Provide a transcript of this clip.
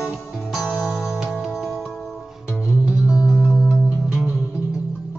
(no speech)